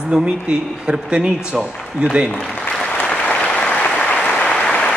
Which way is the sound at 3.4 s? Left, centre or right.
Left.